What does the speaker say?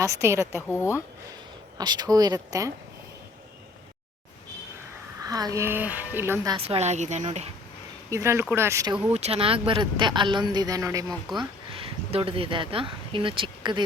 ಜಾಸ್ತಿ ಇರುತ್ತೆ ಹೂವು, ಅಷ್ಟು ಹೂವು ಇರುತ್ತೆ. ಹಾಗೆ ಇಲ್ಲೊಂದು ದಾಸವಾಳ ಆಗಿದೆ ನೋಡಿ, ಇದರಲ್ಲೂ ಕೂಡ ಅಷ್ಟೇ ಹೂವು ಚೆನ್ನಾಗಿ ಬರುತ್ತೆ. ಅಲ್ಲೊಂದಿದೆ ನೋಡಿ ಮೊಗ್ಗು, ದೊಡ್ಡದಿದೆ ಅದು, ಇನ್ನೂ ಚಿಕ್ಕದಿದೆ.